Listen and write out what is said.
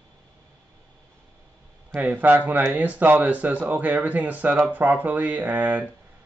Okay, in fact, when I installed it, it says, okay, everything is set up properly, and